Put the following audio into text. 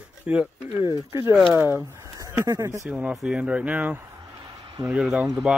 Yeah, good job. He's sealing off the end right now. I'm gonna go down to the bottom.